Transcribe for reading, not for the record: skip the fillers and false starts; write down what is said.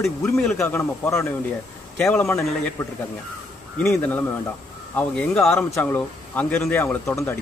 உரிமைகளுக்காக நம்ம போராட வேண்டிய கேவலமான நிலை ஏற்பட்டிருக்காதுங்க. இனி இந்த நிலைமை வேண்டாம். அவங்க எங்கே ஆரம்பிச்சாங்களோ அங்கிருந்தே அவங்கள தொடர்ந்து அடி.